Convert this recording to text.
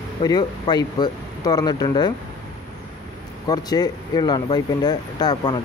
ഒരു പൈപ്പ് തുറന്നിട്ടുണ്ട്, കുറച്ച് വെള്ളമാണ്, പൈപ്പിന്റെ ടാപ്പാണ്.